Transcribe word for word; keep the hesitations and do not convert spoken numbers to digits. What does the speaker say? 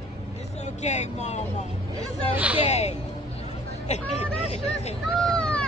It's okay, Mama. It's okay. Oh, that's your son.